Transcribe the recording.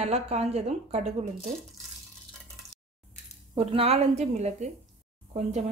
நல்லா காஞ்சதும் கடுகுளுந்து, ஒரு 4-5 மிளகு, கொஞ்சமாக.